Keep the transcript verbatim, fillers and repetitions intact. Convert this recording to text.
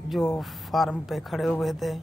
जो फार्म पे खड़े हुए थे।